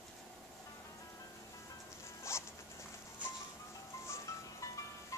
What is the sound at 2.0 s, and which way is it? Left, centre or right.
Zipper, left.